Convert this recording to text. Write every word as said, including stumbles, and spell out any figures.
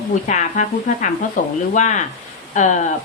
บูชาพระพุทธพระธรรมพระสงฆ์หรือว่าเอ่อ